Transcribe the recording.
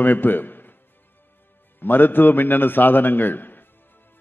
அமைப்பு, மருத்துவ மின்னணு சாதனங்கள்.